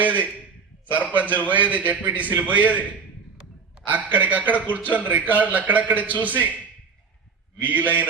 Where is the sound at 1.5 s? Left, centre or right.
Right.